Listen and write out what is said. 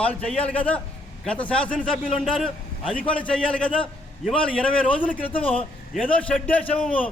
వాళ్ళు చెయ్యాలి కదా. గత శాసనసభ్యులు ఉండారు, అది కూడా చెయ్యాలి కదా. ఇవాళ 20 రోజుల క్రితము ఏదో షెడ్ వేసాము.